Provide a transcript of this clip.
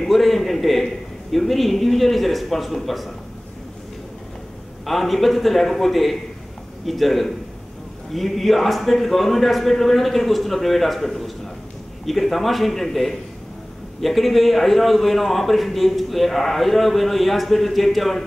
కోరేది ఏంటంటే every individual is a responsible person. ఆ నిబద్ధత లేకపోతే ఇది జరగదు. ఈ hospital government hospital పోయినా ఇక్కడికి వస్తున్నారు, ప్రైవేట్ హాస్పిటల్కి వస్తున్నారు. ఇక్కడ తమాషా ఏంటంటే ఎక్కడికి పోయి హైదరాబాద్ పోయినా ఆపరేషన్ చేయించు, హైదరాబాద్ పోయినా ఏ హాస్పిటల్ చేర్చావంటే.